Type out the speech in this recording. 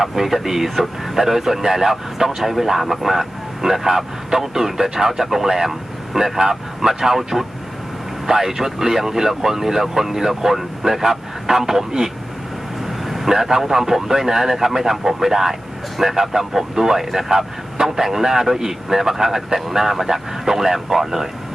นี้จะดีสุด แต่โดยส่วนใหญ่แล้วต้องใช้เวลามากๆนะครับ ต้องตื่นแต่เช้าจากโรงแรมนะครับ มาเช่าชุด ใส่ชุดเรียงทีละคนทีละคนทีละคนนะครับทำผมอีก นะทั้งทำผมด้วยนะครับ ไม่ทำผมไม่ได้นะครับทำผมด้วยนะครับ ต้องแต่งหน้าด้วยอีกนะบางครั้งอาจจะแต่งหน้ามาจากโรงแรมก่อนเลย